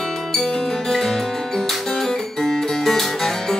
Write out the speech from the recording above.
(no speech)